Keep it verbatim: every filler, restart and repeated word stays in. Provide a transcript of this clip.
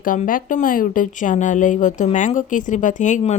Come back to my YouTube channel. ಇವತ್ತು mango kesari Baat ಹೇಗೆ.